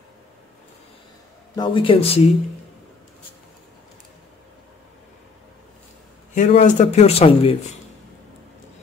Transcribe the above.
Now we can see here was the pure sine wave.